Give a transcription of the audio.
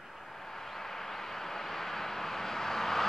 (no speech)